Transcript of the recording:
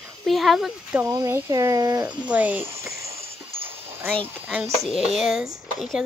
We have a doll maker, like, I'm serious, because